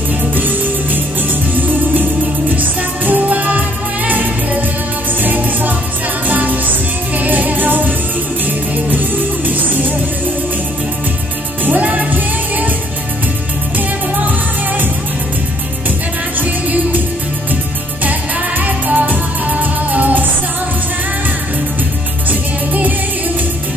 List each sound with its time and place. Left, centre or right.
0.3 s music: right
2.5 s music: right
9.5 s music: right
11.6 s music: right
18.6 s music: right
22.3 s music: right